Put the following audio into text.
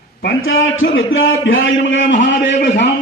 பஞ்சாட்ச ருத்ராபியாய நமக மகாதேவ.